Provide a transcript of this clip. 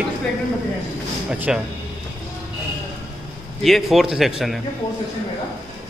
कुछ प्रेग्नेंट बकरियाँ हैं। अच्छा, ये फोर्थ सेक्शन है। ये फोर्थ सेक्शन मेरा।